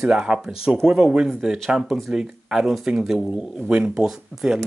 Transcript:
See that happen. So whoever wins the Champions League, I don't think they will win both their.